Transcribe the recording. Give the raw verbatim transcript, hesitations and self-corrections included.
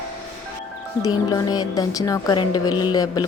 దీనిలోనే దంచిన ఒక రెండు వెల్లుల్లి రెబ్బలు.